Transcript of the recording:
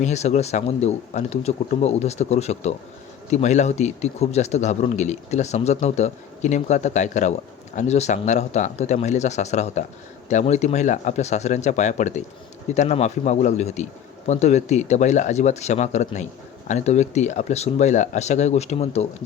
मी हे सगळं सांगून देऊ आणि तुमचे कुटुंब उद्ध्वस्त करू शकतो. ती महिला होती ती खूप जास्त घाबरून गेली. तिला समजत नव्हतं की नेमकं आता काय करावं. आणि जो सांगणारा होता तो त्या महिलेचा सासरा होता. त्यामुळे ती महिला आपल्या सासऱ्यांच्या पाया पडते. ती त्यांना माफी मागू लागली होती. पण तो व्यक्ती त्या बाईला अजिबात क्षमा करत नाही आणि तो व्यक्ती आपल्या सूनबाईला अशा काही गोष्टी म्हणतो.